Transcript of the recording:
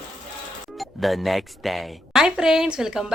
The next day. Hi friends, welcome.